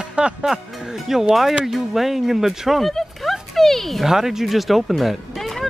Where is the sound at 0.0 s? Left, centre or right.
Right.